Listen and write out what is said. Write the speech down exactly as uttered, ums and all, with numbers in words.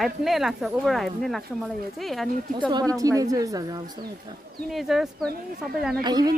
Hype नै लाग्छ, over hype नै लाग्छ मलाई यो चाहिँ। अनि टिकटक बनाउनु टिनेजर्सहरू आउँछ यता। टिनेजर्स पनि सबैजना। इभन।